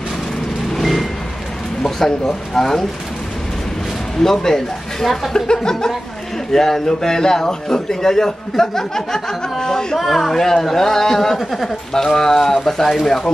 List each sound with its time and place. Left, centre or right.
0.7 s music: centre
2.0 s a man's voice: centre
4.2 s a man's voice: centre
5.0 s speech: centre
5.3 s a man's voice: centre
9.9 s speech: centre
10.3 s a man's voice: centre
11.9 s a man's voice: centre